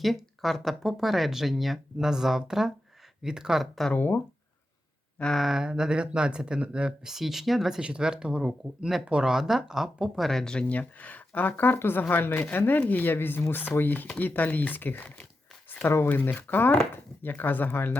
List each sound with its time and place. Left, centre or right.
0.0 s speech: centre
3.6 s speech: centre
3.9 s speech: left
5.4 s speech: centre
7.0 s speech: centre
7.8 s speech: centre
9.0 s speech: right
9.3 s speech: centre
10.2 s speech: centre
10.7 s speech: left